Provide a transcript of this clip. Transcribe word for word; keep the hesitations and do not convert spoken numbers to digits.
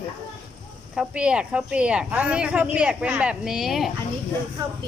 ข้าวเปียกข้าวเปียกอันนี้ข้าวเปียกเป็นแบบนี้ อันนี้คือข้าวเปี